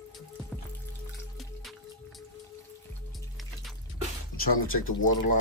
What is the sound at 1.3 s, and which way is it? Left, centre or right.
Music, centre.